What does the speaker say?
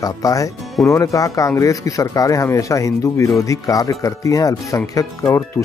आता है। उन्होंने कहा, कांग्रेस की सरकारें हमेशा हिंदू विरोधी कार्य करती हैं, अल्पसंख्यक और।